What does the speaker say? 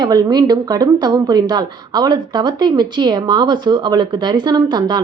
அவள் மீண்டும் கடும் தவம் புரிந்தாள். அவளது தவத்தை மெச்சிய மாவசு அவளுக்கு தரிசனம் தந்தான்.